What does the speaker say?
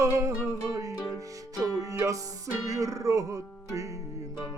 що я сиротина.